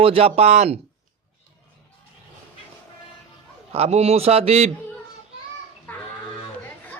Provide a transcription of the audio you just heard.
Japan, Abu Musa Dwip.